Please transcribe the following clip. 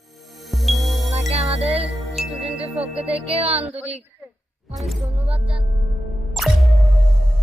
তো ওনাকে আমাদের স্টুডেন্টের পক্ষ থেকে আন্তরিক অনেক ধন্যবাদ জানাই।